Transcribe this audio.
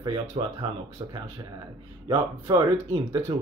För jag tror att han också kanske är. Jag har förut inte trott.